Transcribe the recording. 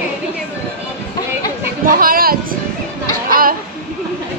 মহারাজ।